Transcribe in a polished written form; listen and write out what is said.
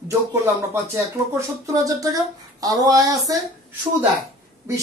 যোগ করলে আমরা পাচ্ছি 1,70,000 টাকা। আরো আয় আছে সুদ আয়।